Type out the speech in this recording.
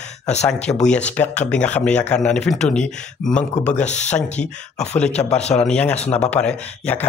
Sànce bu yees peq bi nga xam ne yaakaar naa ne fi mu toll nii ma ngi ko bëgg a sànc fële ca Barcelone, yangas na ba pare yaakaar.